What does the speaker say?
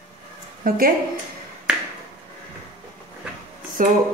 Okay, so